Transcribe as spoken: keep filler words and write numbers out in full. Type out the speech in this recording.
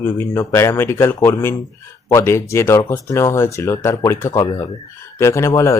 বিভিন্ন প্যারামেডিক্যাল কর্মী পদে যে দরখাস্ত নেওয়া হয়েছিল, তার পরীক্ষা কবে হবে? তো এখানে বলা।